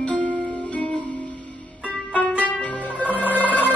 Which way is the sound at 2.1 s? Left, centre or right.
Left.